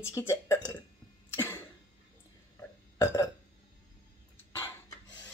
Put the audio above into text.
किच।